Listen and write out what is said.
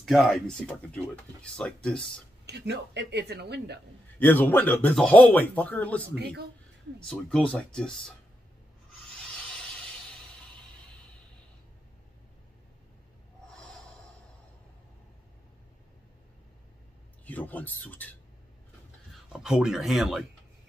Guy, let me see if I can do it. He's like this. No, it's in a window. Yeah, there's a window. There's a hallway. Fucker, listen to me. Go. So he goes like this. You the one suit. I'm holding your hand like.